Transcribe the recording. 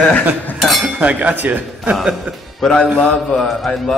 I got you. But I love.